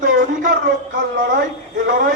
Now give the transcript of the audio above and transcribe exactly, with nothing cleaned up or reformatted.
অধিকার রক্ষার লড়াই, এ লড়াই।